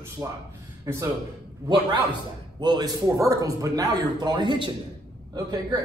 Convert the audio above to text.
Slot. And so what route is that? Well, it's four verticals, but now you're throwing a hitch in there. Okay, great.